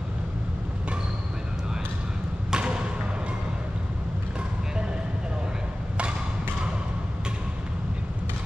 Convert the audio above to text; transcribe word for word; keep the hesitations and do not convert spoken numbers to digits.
Wait, no, nine, nine. Ten nine. Ten all. Okay.